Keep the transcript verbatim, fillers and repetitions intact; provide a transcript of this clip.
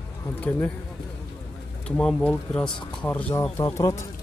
Анткени туман болуп, бир аз кар жаап да турат.